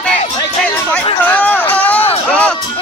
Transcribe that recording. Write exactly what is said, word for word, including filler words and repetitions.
เตะเตะสอยเออเออเออ